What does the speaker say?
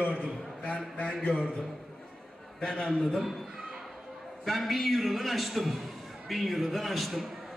Gördüm. Ben gördüm. Ben anladım. Ben 1000 Euro'dan açtım. 1000 Euro'dan açtım.